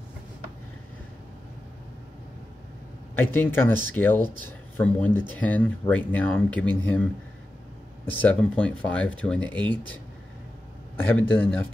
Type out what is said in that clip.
I think on a scale from 1 to 10, right now I'm giving him a 7.5 to an 8. I haven't done enough.